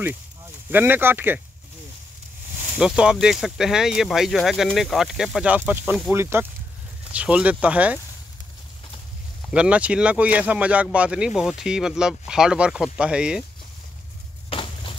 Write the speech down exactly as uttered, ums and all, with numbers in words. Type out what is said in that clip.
गन्ने काट के। दोस्तों आप देख सकते हैं ये भाई जो है गन्ने काट के पचास पचपन पूली तक छोल देता है। गन्ना छीलना कोई ऐसा मजाक बात नहीं, बहुत ही मतलब हार्ड वर्क होता है ये।